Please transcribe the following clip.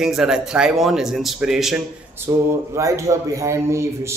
Things that I thrive on is inspiration. So right here behind me, if you